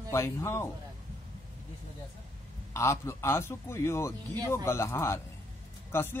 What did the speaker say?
पहिनाऊ। आफ्नो आँसुको यो गिलो गलहार कसले।